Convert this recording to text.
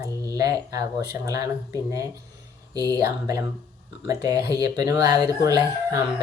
നല്ല ആഘോഷങ്ങളാണ്. പിന്നെ ഈ അമ്പലം മറ്റേ അയ്യപ്പനും വാവരുക്കുള്ള.